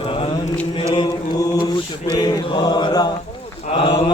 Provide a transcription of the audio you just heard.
পুষ্পে ভরা।